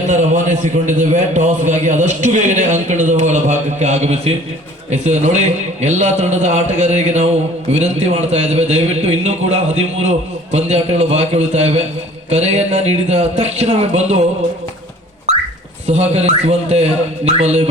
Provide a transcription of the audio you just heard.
ರವಾನಿಸಿಕೊಂಡಿದ್ದೇವೆ. ಟಾಸ್ಗಾಗಿ ಆದಷ್ಟು ಬೇಗನೆ ಅಂಕಣದ ಒಳಭಾಗಕ್ಕೆ ಆಗಮಿಸಿ. ಎಸ್, ನೋಡಿ, ಎಲ್ಲಾ ತಂಡದ ಆಟಗಾರರಿಗೆ ನಾವು ವಿನಂತಿ ಮಾಡ್ತಾ ಇದ್ದೇವೆ, ದಯವಿಟ್ಟು ಇನ್ನೂ ಕೂಡ 13 ಪಂದ್ಯಾಟಗಳು ಬಾಕಿ ಉಳಿತಾ ಇವೆ. ಕರೆಯನ್ನ ನೀಡಿದ ತಕ್ಷಣವೇ ಬಂದು ಸಹಕರಿಸುವಂತೆ ನಿಮ್ಮಲ್ಲಿ.